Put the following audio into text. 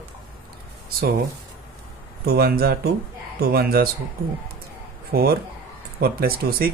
So 2 1 za 2, 2 1 za 2, 4, 4 plus 2 6.